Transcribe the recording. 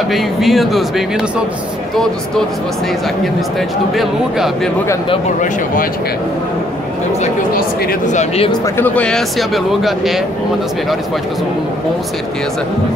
Bem-vindos, bem-vindos todos, todos, todos vocês aqui no estande do Beluga, Beluga Double Russian Vodka. Temos aqui os nossos queridos amigos. Para quem não conhece, a Beluga é uma das melhores vodkas do mundo, com certeza.